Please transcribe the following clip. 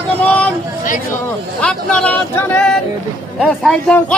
আগমন আপনারা জানেন।